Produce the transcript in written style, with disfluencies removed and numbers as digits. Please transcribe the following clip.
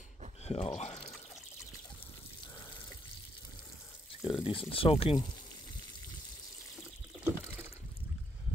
So, let's get a decent soaking.